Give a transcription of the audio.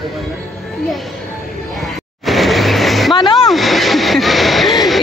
Manong!